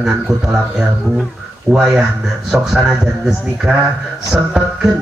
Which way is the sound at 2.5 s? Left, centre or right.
Centre.